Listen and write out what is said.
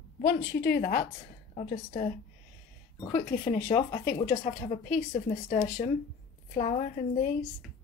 Once you do that, I'll just quickly finish off. I think we'll just have to have a piece of nasturtium flower in these.